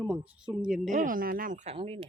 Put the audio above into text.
หม่องซุ่มเย็นเด้ เออ น่ะ น้ำขังนี่เนี่ย